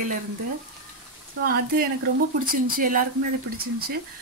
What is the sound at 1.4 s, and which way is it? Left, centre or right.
Speech, right.